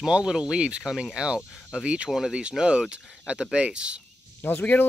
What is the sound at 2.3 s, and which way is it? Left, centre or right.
Speech, centre.